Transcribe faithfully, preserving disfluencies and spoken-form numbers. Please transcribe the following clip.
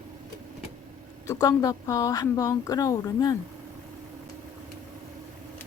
뚜껑 덮어 한번 끓어오르면.